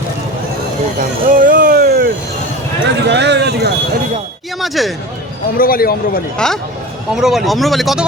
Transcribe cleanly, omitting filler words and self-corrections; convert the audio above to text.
কি আম আছে? অম্রপালি, অম্রপালি। হ্যাঁ, অম্রপালি। অম্রপালি কত?